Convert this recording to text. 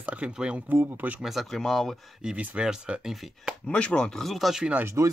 A correr muito bem a um clube, depois começa a correr mal e vice-versa, enfim. Mas pronto, resultados finais: 2.